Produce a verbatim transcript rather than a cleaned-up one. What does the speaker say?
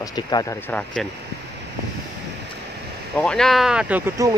Mas Dika dari Sragen. Pokoknya ada gedung.